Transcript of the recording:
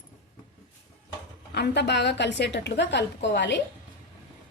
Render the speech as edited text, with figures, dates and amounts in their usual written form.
అంతా బాగా కలిసేటట్లుగా కలుపుకోవాలి.